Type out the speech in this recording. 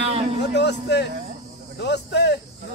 ओ दोस्त, दोस्त।